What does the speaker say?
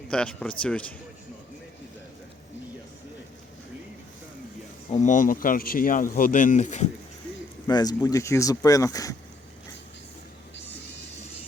Теж працюють. Умовно кажучи, як годинник. Без будь-яких зупинок.